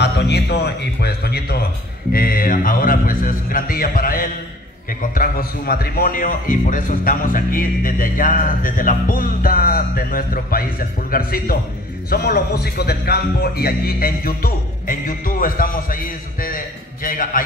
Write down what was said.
A Toñito, y pues Toñito ahora pues es un gran día para él, que contrajo su matrimonio, y por eso estamos aquí desde allá, desde la punta de nuestro país, el Pulgarcito. Somos los músicos del campo y allí en YouTube estamos ahí, si ustedes llega a